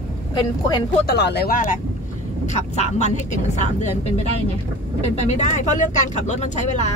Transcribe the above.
เพนพูดตลอดเลยว่าอะไร ขับ 3 วันให้เก่งเหมือน3 เดือนเป็นไปได้ไง เป็นไปไม่ได้ เพราะเรื่องการขับรถมันใช้เวลา